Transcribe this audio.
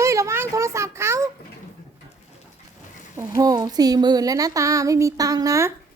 ยระวังโทรศัพท์เขา โอ้โห40,000แล้วนะตาไม่มีตังค์นะ